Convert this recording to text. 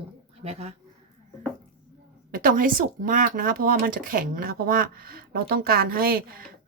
เห็นไหมคะ ไม่ต้องให้สุกมากนะคะ เพราะว่ามันจะแข็งนะคะ เพราะว่าเราต้องการให้